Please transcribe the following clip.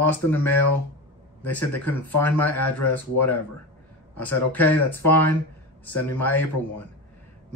Lost in the mail. They said they couldn't find my address, whatever. I said, okay, that's fine. Send me my April one.